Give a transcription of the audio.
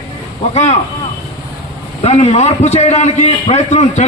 ఒక దాన్ని మార్పు చేయడానికి ప్రయత్నం.